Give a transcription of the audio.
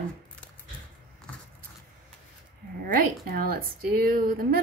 All right, now let's do the middle.